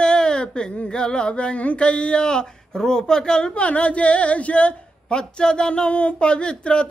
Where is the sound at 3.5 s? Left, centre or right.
Left.